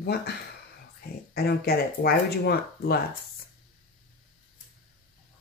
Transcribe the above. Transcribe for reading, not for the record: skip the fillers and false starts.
What? Okay, I don't get it. Why would you want less?